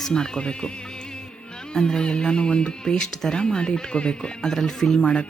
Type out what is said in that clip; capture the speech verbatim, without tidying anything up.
ಮಾಡ್ಕೋಬೇಕು. ಅಂದರೆ ಎಲ್ಲನೂ ಒಂದು ಪೇಸ್ಟ್ ಥರ ಮಾಡಿ ಇಟ್ಕೋಬೇಕು. ಅದರಲ್ಲಿ ಫಿಲ್ ಮಾಡೋಕ್ಕೆ.